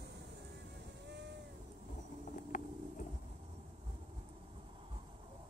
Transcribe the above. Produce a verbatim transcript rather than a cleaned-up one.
(no speech)